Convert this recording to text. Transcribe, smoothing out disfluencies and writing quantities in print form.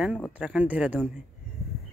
उत्तराखंड देहरादून में।